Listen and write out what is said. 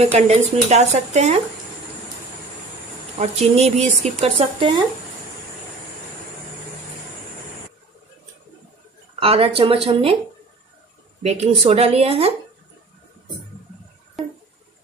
Condense milk डाल सकते हैं और चीनी भी स्किप कर सकते हैं। आधा चम्मच हमने बेकिंग सोडा लिया है।